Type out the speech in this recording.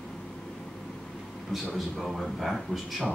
And so Isabel went back, was charmed.